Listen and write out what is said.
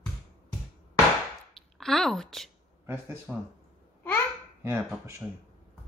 Ouch. Press this one. Huh? Yeah, Papa show you.